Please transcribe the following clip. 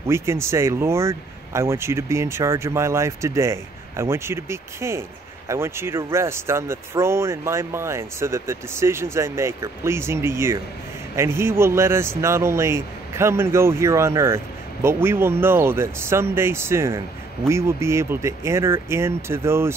We can say, Lord, I want you to be in charge of my life today. I want you to be king. I want you to rest on the throne in my mind so that the decisions I make are pleasing to you. And He will let us not only come and go here on earth, but we will know that someday soon we will be able to enter into those